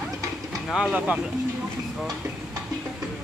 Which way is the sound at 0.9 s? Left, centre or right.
Centre.